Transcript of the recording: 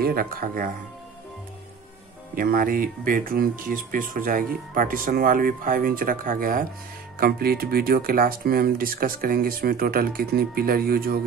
रखा गया है। ये हमारी बेडरूम की स्पेस हो जाएगी। पार्टीशन वाल भी 5 इंच रखा गया है। कंप्लीट वीडियो के लास्ट में हम डिस्कस करेंगे इसमें टोटल कितनी पिलर यूज हो।